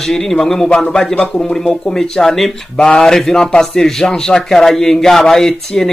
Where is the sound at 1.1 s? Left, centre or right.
Left.